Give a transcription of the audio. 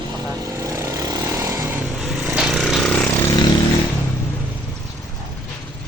Baka.